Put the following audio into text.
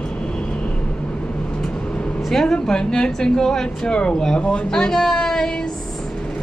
See how the bun nuts and go at or Bye, guys.